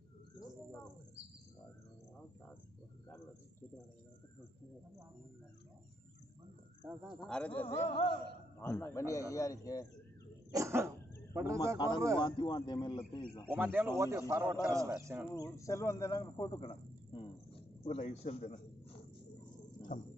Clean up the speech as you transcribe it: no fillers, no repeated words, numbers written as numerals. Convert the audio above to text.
बंडी यार के। वांती वांते मेल्लते। ओमा देमलो ओते फॉरवर्ड करसला। सेल वंदेना फोटो कना। बोला, सेल देना।